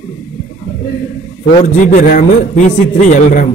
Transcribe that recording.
4 GB RAM, PC3L RAM.